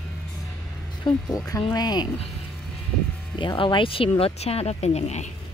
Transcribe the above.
เพิ่งปลูกครั้งแรก เดี๋ยวเอาไว้ชิมรสชาติว่าเป็นยังไง